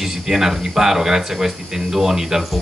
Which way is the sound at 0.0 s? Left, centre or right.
Centre.